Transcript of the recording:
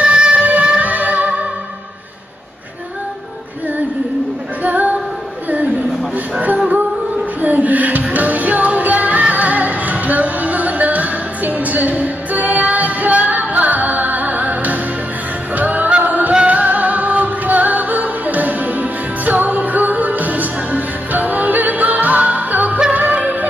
可不可以？可不可以？可不可以不勇敢？能不能停止对爱渴望？哦，可不可以痛苦一场，风雨过后会。